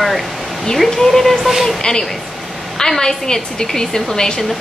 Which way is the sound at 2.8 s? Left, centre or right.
Centre.